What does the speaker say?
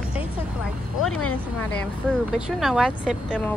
They took like 40 minutes for my damn food, but you know I tipped them.